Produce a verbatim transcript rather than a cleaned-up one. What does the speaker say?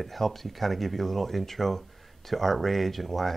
It helps you kind of give you a little intro to ArtRage and why.